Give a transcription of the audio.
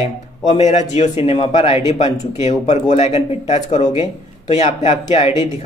और मेरा जियो सिनेमा पर आईडी बन चुकी है। ऊपर गोल आइकन पे टच करोगे तो यहाँ पे आपकी आईडी दिखा।